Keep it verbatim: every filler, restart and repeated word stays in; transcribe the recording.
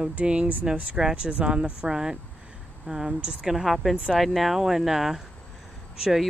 No dings, no scratches on the front. I'm just gonna hop inside now and uh, show you.